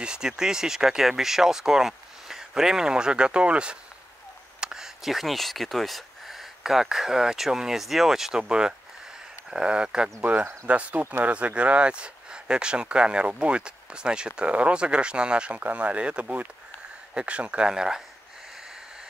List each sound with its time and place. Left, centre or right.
0.0 s speech: centre
4.6 s a sound: centre
5.0 s speech: centre
8.4 s speech: centre
11.0 s speech: right
11.3 s speech: right
17.7 s speech: centre